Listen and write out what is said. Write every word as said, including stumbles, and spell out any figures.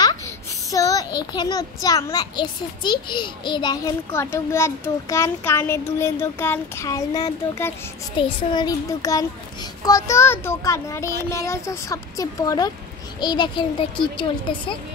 So এখানে হচ্ছে আমরা এসেছি। এই দেখেন কতগুলা দোকান, কানে দুলের দোকান, খেলনার দোকান, স্টেশনারির দোকান, কত দোকান। আর এই মেলাটা সবচেয়ে বড়। এই দেখেন এটা কি চলতেছে।